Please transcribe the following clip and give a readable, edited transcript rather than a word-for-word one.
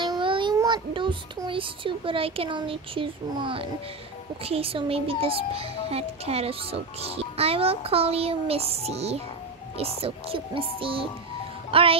I really want those toys too, but I can only choose one. Okay, so maybe this pet cat is so cute. I will call you Missy. You're so cute, Missy. Alright.